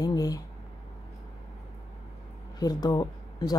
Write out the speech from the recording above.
देंगे। फिर दो।